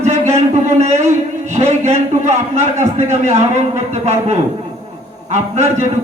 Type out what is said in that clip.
যে জ্ঞানটুকু নেই সেই জ্ঞানটুকু আপনার কাছ থেকে আমি আহরণ করতে পারবো। আপনার যেটুকু।